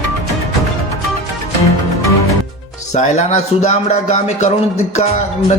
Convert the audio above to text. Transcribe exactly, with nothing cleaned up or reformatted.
સાયલાના સુદામડા ગામે કરુણિકા.